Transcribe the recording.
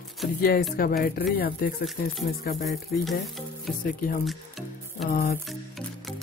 और यह है इसका बैटरी, आप देख सकते हैं इसमें इसका बैटरी है, जिससे कि हम।